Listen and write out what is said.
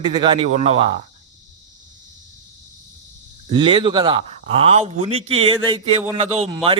కానీ ఉన్నవా? లేదు కదా. ఆ ఉనికి ఏదైతే ఉన్నదో మరి.